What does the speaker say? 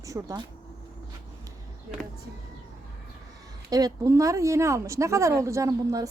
Şuradan. Evet, bunları yeni almış. Ne kadar oldu canım bunları?